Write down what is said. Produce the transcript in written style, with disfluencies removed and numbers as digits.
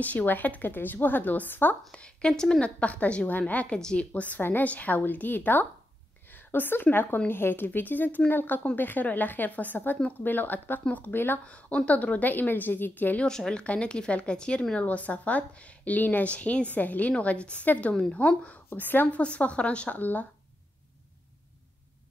شي واحد كتعجبو هاد الوصفة كنتمنى تبارطاجيوها معاه، كتجي وصفه ناجحة ولذيذه. وصلت معكم نهاية الفيديو، نتمنى نلقاكم بخير وعلى خير في وصفات مقبله واطباق مقبله، وانتظروا دائما الجديد ديالي ورجعوا للقناة اللي فيها الكثير من الوصفات اللي ناجحين ساهلين وغادي تستافدوا منهم. وبسلام في وصفه أخرى ان شاء الله.